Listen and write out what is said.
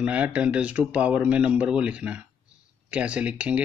है, 10 raise to power में number को लिखना है। कैसे लिखेंगे?